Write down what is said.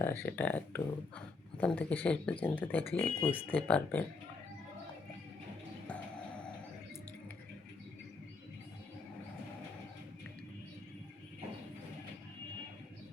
সেটা একটু প্রথম থেকে শেষ পর্যন্ত দেখলেই বুঝতে পারবেন।